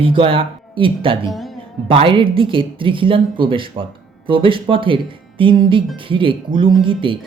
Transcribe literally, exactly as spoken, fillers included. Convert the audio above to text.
মৃগয়া ইত্যাদি। বাইরের দিকে ত্রিখিলান প্রবেশপথ। প্রবেশপথের তিন দিক ঘিরে কুলুঙ্গিতে।